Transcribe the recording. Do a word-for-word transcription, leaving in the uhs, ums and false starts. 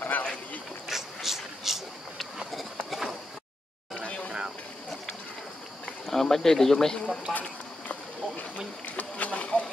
អើបាច់ទេទៅយប់នេះ។